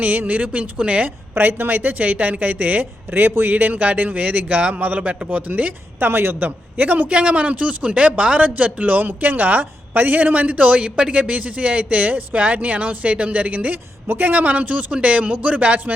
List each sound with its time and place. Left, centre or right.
0.0 s a woman's voice: right
6.0 s a man's voice: right